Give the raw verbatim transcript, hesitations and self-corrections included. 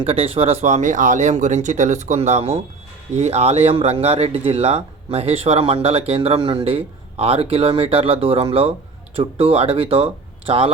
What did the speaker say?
వెంకటేశ్వర స్వామి ఆలయం గురించి తెలుసుకుందాము. ఈ ఆలయం రంగారెడ్డి జిల్లా మహేశ్వర మండల కేంద్రం నుండి ఆరు కిలోమీటర్ల దూరంలో చుట్టూ అడవితో చాలా.